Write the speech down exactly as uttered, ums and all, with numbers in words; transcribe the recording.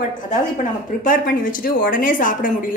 அதாவது இப்போ நம்ம ப்ரிப்பேர் பண்ணி வச்சுட்டு உடனே சாப்பிட முடியல.